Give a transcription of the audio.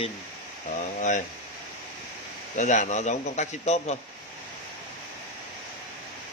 Rồi. Đơn giản nó giống công tắc stop thôi.